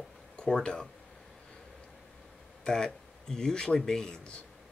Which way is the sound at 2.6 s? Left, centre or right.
Centre.